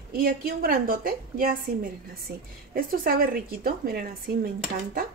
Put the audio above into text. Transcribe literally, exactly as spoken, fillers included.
Y aquí un grandote, ya así, miren, así. Esto sabe riquito, miren, así, me encanta.